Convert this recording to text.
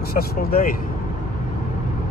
Successful day.